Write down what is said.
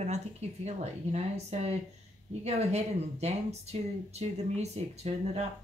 And I think you feel it, you know. So you go ahead and dance to the music, turn it up.